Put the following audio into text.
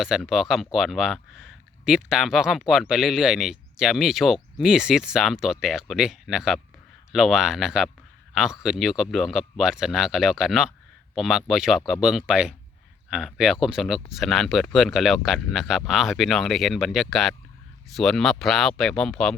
สั่นพอคำก่อนว่า ติดตามพอคำก่อนไปเรื่อยๆนี่จะมีโชคมีสิทธิ์สามตัวแตกพุ่นเด้นะครับ เราว่านะครับเอาขึ้นอยู่กับดวงกับวาสนาก็แล้วกันเนาะบ่มักบ่ชอบก็เบิ่งไป เพื่อความสนุกสนานเปิดเพื่อนก็แล้วกันนะครับเอาให้พี่น้องได้เห็นบรรยากาศ สวนมะพร้าวไปพร้อมๆ